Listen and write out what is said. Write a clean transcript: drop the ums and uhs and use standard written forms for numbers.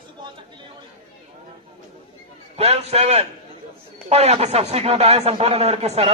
12-7। और यहाँ पे सब्स्टिट्यूट आए संपूर्ण नगर के सर।